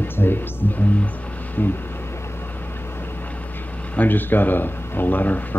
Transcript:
Tapes and things. I just got a letter from.